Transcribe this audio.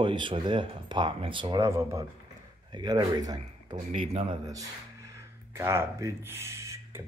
Boys for their apartments or whatever, but I got everything. Don't need none of this. Garbage.